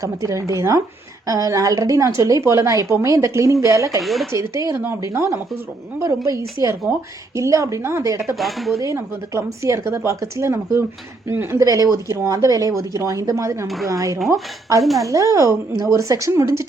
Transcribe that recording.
கமத்திட வேண்டியதுதான். ஆல்ரெடி நான் சொல்லி போல தான், எப்போவுமே இந்த க்ளீனிங் வேலை கையோடு செய்துட்டே இருந்தோம் அப்படின்னா நமக்கு ரொம்ப ரொம்ப ஈஸியாக இருக்கும். இல்லை அப்படின்னா அந்த இடத்த பார்க்கும்போதே நமக்கு வந்து கிளம்ஸியாக இருக்கிறத பார்க்கச்சுல நமக்கு இந்த வேலையை ஒதுக்கிடுவோம், அந்த வேலையை ஒதுக்கிடுவோம், இந்த மாதிரி நமக்கு ஆயிரும். அதனால ஒரு செக்ஷன் முடிஞ்சிட்டு.